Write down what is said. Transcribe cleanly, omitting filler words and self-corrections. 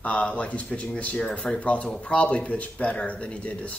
like he's pitching this year. Freddy Peralta will probably pitch better than he did this